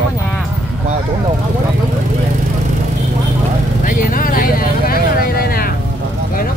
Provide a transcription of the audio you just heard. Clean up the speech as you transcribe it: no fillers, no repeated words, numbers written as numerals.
Qua chỗ đâu? Tại vì nó ở đây nè, nó bán ở đây đây nè. Rồi nó.